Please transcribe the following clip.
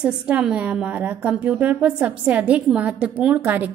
System है हमारा। Computer पर सबसे अधिक महत्वपूर्ण कार्य।